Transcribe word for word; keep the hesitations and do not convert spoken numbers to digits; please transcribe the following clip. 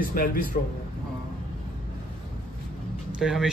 Smell भी strong है। हाँ। तो हमेशा।